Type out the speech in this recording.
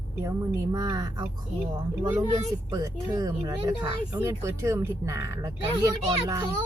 เดี๋ยวมื้อนี้มาเอาของเพราะว่าโรงเรียนสิเปิดเทอมแล้วเด้อค่ะ โรงเรียนเปิดเทอมอาทิตย์หน้าแล้วก็เรียนออนไลน์